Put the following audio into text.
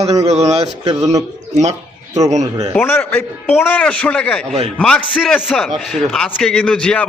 আজকের জন্য মাত্র 1500 টাকা। এই 1500 টাকায়। হ্যাঁ ভাই। মাক্সি রেসার। মাক্সি রেসার। আজকে কিন্তু জিয়া।